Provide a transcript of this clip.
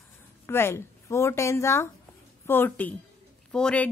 12, 4 10 are 40, 4 8.